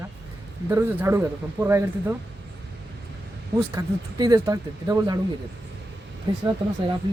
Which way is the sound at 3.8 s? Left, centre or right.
Centre.